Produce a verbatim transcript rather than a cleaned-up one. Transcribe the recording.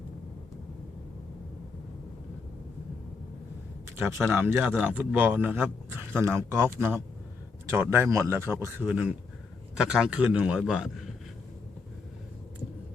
ครับสนามหญ้าสนามฟุตบอลนะครับ สนามกอล์ฟนะครับ จอดได้หมดแล้วครับก็คือหนึ่ง ถ้าค้างคืนหนึ่งร้อยบาท